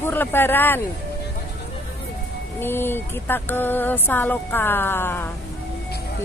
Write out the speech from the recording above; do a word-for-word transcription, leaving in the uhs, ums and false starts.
Libur Lebaran. Nih kita ke Saloka.